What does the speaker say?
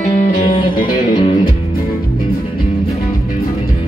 Yeah.